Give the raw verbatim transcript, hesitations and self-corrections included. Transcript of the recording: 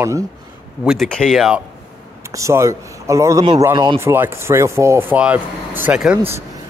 With the key out. So a lot of them will run on for like three or four or five seconds.